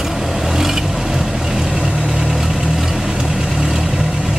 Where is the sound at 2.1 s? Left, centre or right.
Centre.